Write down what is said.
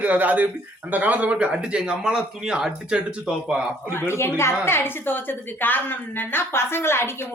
அது எப்படி அந்த காலத்துல மட்டும் அடிச்சு எங்க அம்மா எல்லாம் துணியை அடிச்சு அடிச்சு துவைப்பா, அப்படி வெளுப்பு தெரியுமா? எங்க அத்தை அடிச்சு துவைச்சதுக்கு காரணம் என்னன்னா பசங்களை அடிக்க.